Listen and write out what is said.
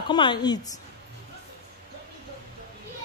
Come and eat.